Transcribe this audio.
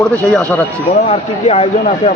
করবে সেই আশা রাখছি। আর কি কি আয়োজন আছে?